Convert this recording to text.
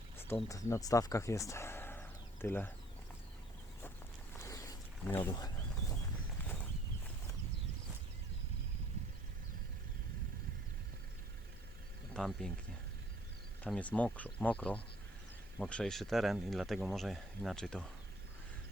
Stąd w nadstawkach jest tyle miodu. Tam pięknie. Tam jest mokro, mokrzejszy teren i dlatego może inaczej to.